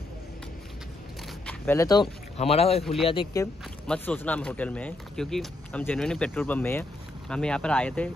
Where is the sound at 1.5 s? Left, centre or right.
Centre.